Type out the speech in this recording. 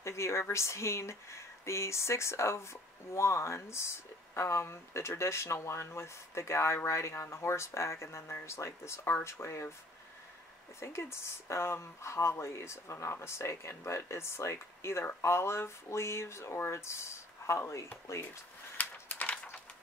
If you've ever seen the Six of Wands, the traditional one with the guy riding on the horseback, and then there's like this archway of, I think it's hollies, if I'm not mistaken, but it's like either olive leaves or it's holly leaves.